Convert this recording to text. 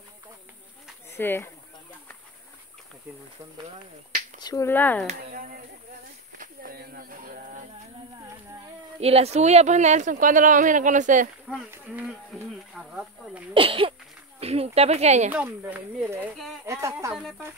Sí. Chulada. ¿Y la suya, pues, Nelson? ¿Cuándo la vamos a ir a conocer? Está pequeña. No, hombre, mire, esta está.